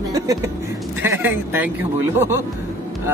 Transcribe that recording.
Thank you बोलो।